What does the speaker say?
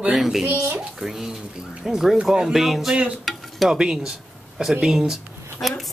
Green beans. Green beans. You can call them beans. No, beans. I said beans. It's